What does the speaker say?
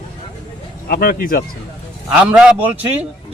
আপনারা কি চাচ্ছেন? আমরা বলছি।